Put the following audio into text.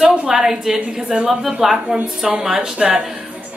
So glad I did, because I love the black one so much that